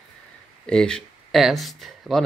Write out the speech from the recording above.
És ezt van.